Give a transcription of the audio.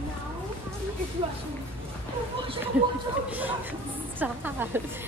Stop.